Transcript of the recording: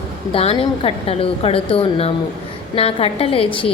ధాన్యం కట్టలు కడుతూ ఉన్నాము. నా కట్ట లేచి.